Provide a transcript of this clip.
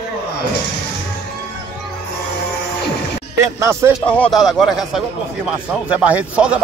Na sexta rodada agora já saiu a confirmação, Zé Barreto, só Zé